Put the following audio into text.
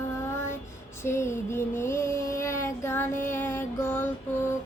সেই দিনে এক গানে এক গল্প।